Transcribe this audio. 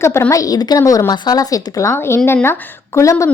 அதுக்கப்புறமா இதுக்கு நம்ம ஒரு மசாலா சேர்த்துக்கலாம். என்னென்னா குழம்பு.